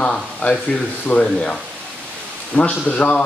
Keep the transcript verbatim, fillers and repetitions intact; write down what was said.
I Feel Slovenija. Naša država.